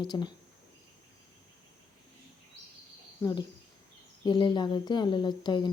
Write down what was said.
ನೋಡಿ, ಎಲ್ಲೆಲ್ಲಿ ಆಗೈತೆ ಅಲ್ಲೆಲ್ಲ ಹಚ್ತಾಯಿದ್ದೀನಿ.